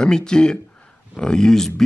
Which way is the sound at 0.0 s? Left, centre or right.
Centre.